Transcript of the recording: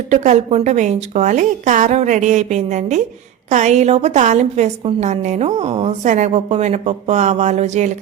చుట్టూ కలుపుకుంటూ వేయించుకోవాలి. కారం రెడీ అయిపోయిందండి. ఈలోపు తాలింపు వేసుకుంటున్నాను నేను. శనగపప్పు, మినపప్పు, ఆవాలు, జీలకర్ర.